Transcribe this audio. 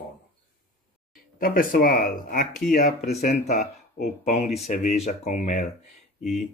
Então, pessoal, aqui apresenta o pão de cerveja com mel e